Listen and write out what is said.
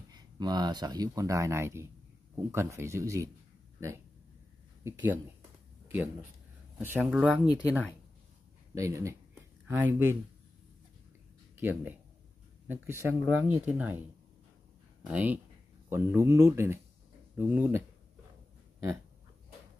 Mà sở hữu con đài này thì cũng cần phải giữ gìn. Đây, cái kiềng này, kiềng nó sáng loáng như thế này. Đây nữa này, hai bên kiềng này nó cứ sáng loáng như thế này. Đấy, còn núm nút đây này, núm nút này.